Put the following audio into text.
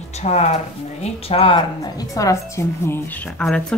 Czarne i czarne i coraz ciemniejsze. Ale co